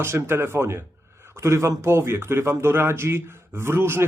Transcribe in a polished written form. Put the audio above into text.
Waszym telefonie, który wam powie, który wam doradzi w różnych